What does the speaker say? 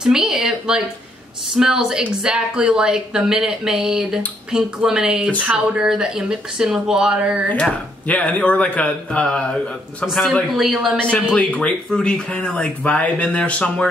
To me, it like smells exactly like the Minute Maid pink lemonade powder that you mix in with water. Yeah, yeah, and or like a some kind of like Simply lemonade, simply grapefruity kind of like vibe in there somewhere.